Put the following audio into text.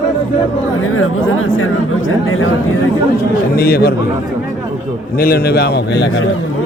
নিয়ে করবি, নিলে নেবে আমাকে এলাকার।